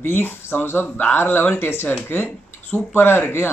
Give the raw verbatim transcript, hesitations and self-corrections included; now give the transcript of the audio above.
Beef samosa வேறு level டேஸ்ட்டாக இருக்குது, சூப்பராக இருக்குது.